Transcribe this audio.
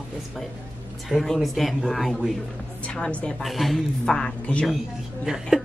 But times that by like 5, because you're